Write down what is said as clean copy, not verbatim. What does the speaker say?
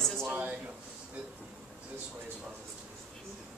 System. Why this way is probably.